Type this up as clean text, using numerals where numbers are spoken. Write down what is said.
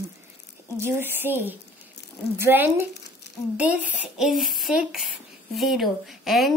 You see, when this is 6, 0 and